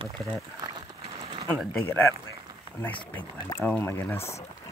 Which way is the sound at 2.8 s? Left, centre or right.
Left.